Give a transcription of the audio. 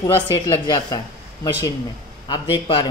पूरा सेट लग जाता है मशीन में, आप देख पा रहे हो।